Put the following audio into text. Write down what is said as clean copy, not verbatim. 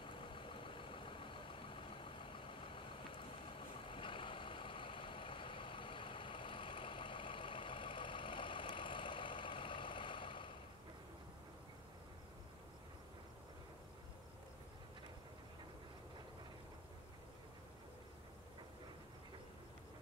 (no speech)